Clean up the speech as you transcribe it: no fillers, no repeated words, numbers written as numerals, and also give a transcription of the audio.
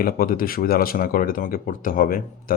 পদ্ধতির সুবিধা আলোচনা করো, এটা তোমাকে পড়তে হবে।